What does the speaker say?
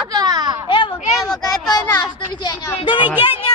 Evo ga, to je naš, doviđenja. Doviđenja!